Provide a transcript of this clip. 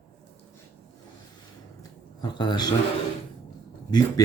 Arkadaşlar, büyük bir